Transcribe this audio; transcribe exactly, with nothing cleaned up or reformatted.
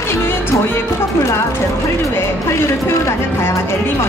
님은 저희의 코카콜라 제로 한류에 한류를 표현하는 다양한 element.